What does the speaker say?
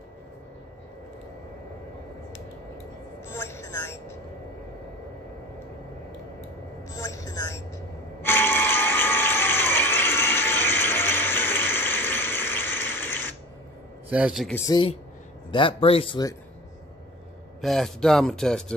Moissanite. Moissanite. So as you can see, that bracelet passed the diamond tester.